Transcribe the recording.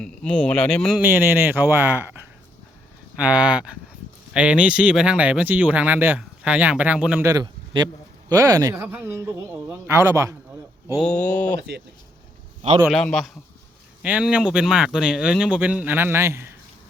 หมู่มาแล้วนี่มันนี่เขาว่า ไอ้นี่ชี้ไปทางไหนมันชี้อยู่ทางนั้นเด้อถ้าย่างไปทางพุ่นน้ำเด้อเล็บเออนี่ ครับห้างหนึงพวกผมเอาว่าง เอาแล้วบ่ เอาแล้ว โอ้ เกษตรนี่ เอาโดดแล้วมันบ่แอนยังบ่เป็นมากตัวนี้เออยังบ่เป็นอันนั้นไง